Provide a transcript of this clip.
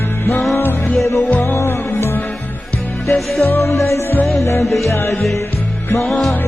မရဲ့ဘဝမှာ တက်ဆုံးတိုင်းဆွဲလန်းပါရစေ။ မ